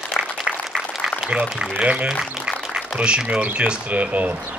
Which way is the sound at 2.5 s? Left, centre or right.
Centre.